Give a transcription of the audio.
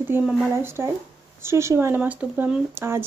मम्मा lifestyle. Shri शिवाय नमस्तुभ्यम। आज।